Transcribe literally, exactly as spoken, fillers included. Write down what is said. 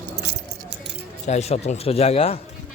চার শতাংশ জায়গা।